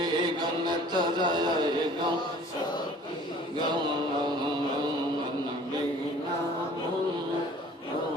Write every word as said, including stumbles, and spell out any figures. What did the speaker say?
গণ তরায় গো গণ।